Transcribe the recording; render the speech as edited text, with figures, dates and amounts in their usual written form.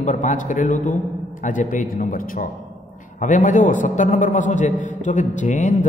Number 5 કરેલું હતું, આજે પેજ નંબર 6. હવે એમાં જુઓ, 17 નંબરમાં શું છે? તો કે જૈન.